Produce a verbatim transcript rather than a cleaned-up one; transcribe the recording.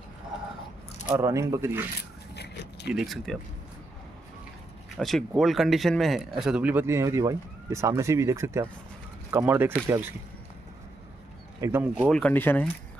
और रनिंग बकरी है, ये देख सकते हैं आप। अच्छी गोल्ड कंडीशन में है, ऐसा दुबली पतली नहीं होती भाई। ये सामने से भी देख सकते हैं आप, कमर देख सकते हैं आप इसकी, एकदम गोल कंडीशन है।